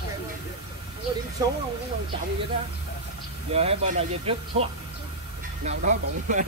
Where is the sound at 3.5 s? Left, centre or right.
Centre.